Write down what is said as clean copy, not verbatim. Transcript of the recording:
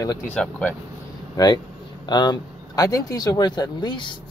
Look these up quick, right? I think these are worth at least